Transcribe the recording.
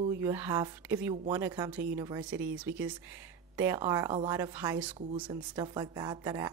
You have, if you want to come to universities, because there are a lot of high schools and stuff like that that are